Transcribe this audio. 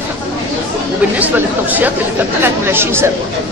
وبالنسبة للتوصيات اللي كانت طلعت من 20 سنة.